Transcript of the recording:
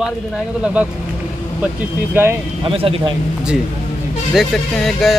के दिन आएंगे तो लगभग 25-30 गायें हमेशा दिखाएंगे। जी देख सकते हैं एक गाय।